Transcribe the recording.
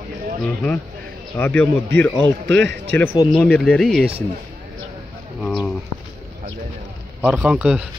Объему 1.6, телефон номерлери ээсинин. Аркаңкы.